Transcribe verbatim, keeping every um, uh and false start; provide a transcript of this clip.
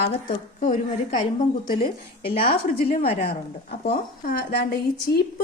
ഭാഗത്തൊക്കെ ഒരു ഒരു കരിമ്പം കുത്തൽ എല്ലാ ഫ്രിഡ്ജിലും വരാറുണ്ട്. അപ്പോൾ അതാണ്ട് ഈ ചീപ്പ്.